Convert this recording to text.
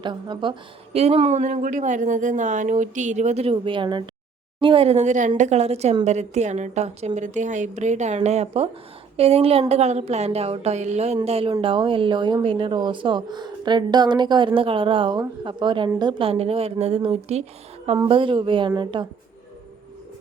കേട്ടോ. അപ്പോൾ ഇതിന് മൂന്നിനും കൂടി വരുന്നത് 420 രൂപയാണ് കേട്ടോ. ഇനി വരുന്നത് രണ്ട് കളർ ചെമ്പരത്തിയാണ് കേട്ടോ. ചെമ്പരത്തി ഹൈബ്രിഡ് ആണ്. അപ്പോൾ ഏതെങ്കിലും രണ്ട് കളർ പ്ലാന്റ് ആവും കേട്ടോ. യെല്ലോ എന്തായാലും ഉണ്ടാവും. യെല്ലോയും പിന്നെ റോസോ റെഡോ അങ്ങനെയൊക്കെ വരുന്ന കളറാവും. അപ്പോൾ രണ്ട് പ്ലാന്റിന് വരുന്നത് 150 രൂപയാണ് കേട്ടോ.